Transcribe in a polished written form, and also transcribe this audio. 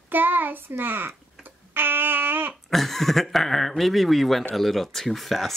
Does map. Maybe we went a little too fast.